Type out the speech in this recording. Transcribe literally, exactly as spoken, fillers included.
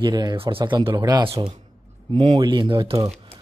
Quiere forzar tanto los brazos. Muy lindo esto.